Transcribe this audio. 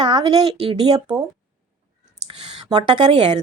രാവിലെ ഇടിയപ്പവും മുട്ടക്കറിയായിരുന്നു.